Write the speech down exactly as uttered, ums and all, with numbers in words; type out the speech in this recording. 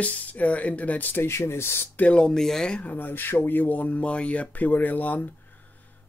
This uh, internet station is still on the air, and I'll show you on my uh, Pure LAN.